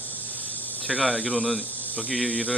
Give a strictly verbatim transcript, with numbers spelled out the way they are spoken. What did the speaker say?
제가 알기로는 여기를.